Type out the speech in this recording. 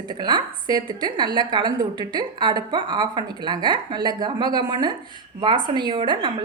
சேர்த்துக்கலாம். சேர்த்துட்டு நல்லா கலந்து விட்டுட்டு அடுப்பை ஆஃப் பண்ணிக்கலாங்க. நல்லா கம கமன்னு வாசனையோடு.